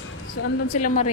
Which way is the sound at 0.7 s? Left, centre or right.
Left.